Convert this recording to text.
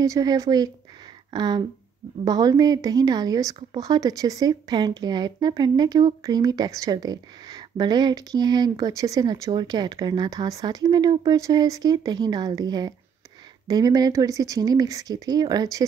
जो है वो एक बाउल में दही डाली है, उसको बहुत अच्छे से फेंट लिया है। इतना फेंटना है कि वो क्रीमी टेक्सचर दे। भले ऐड किए हैं, इनको अच्छे से निचोड़ के ऐड करना था। साथ ही मैंने ऊपर जो है इसके दही डाल दी है। दही में मैंने थोड़ी सी चीनी मिक्स की थी और अच्छे।